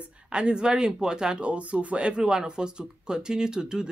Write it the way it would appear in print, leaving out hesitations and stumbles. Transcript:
And it's very important also for every one of us to continue to do the